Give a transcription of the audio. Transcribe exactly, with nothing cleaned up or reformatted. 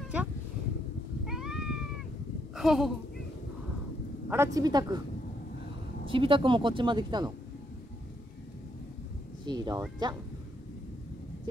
ちゃん。あら、ちびたくん。ちびたくんもこっちまで来たの。しろちゃん。ち